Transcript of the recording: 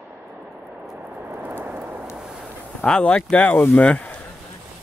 I like that one, man.